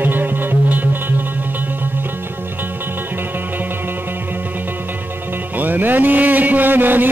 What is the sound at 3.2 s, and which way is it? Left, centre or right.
Music, right.